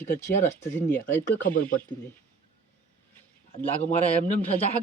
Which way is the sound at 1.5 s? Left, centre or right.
Left.